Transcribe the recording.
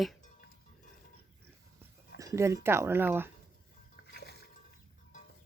เดือนเก่าแล้วเราอะ